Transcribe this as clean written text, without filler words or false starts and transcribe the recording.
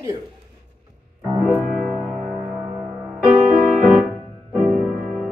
You.